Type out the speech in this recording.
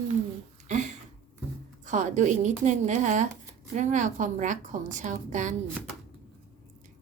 อ่ะ ขอดูอีกนิดนึงนะคะ เรื่องราวความรักของชาวกันย์